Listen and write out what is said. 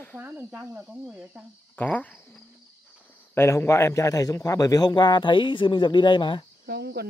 Khóa bên trong là có người ở trong. Có. Đây là hôm qua em trai thầy xuống khóa, bởi vì hôm qua thấy sư Minh Dược đi đây mà. Không, còn.